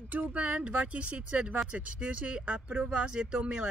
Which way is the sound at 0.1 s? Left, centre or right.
Right.